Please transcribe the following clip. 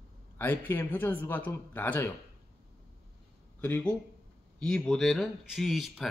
RPM 회전수가 좀 낮아요. 그리고 이 모델은 G28.